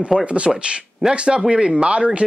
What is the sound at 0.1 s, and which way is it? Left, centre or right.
Speech, right.